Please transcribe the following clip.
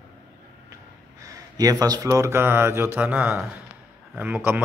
ये first floor का जो था ना मुकम्मल।